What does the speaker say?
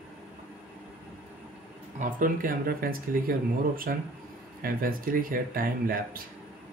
After on camera friends, click here more option and friends click here time lapse.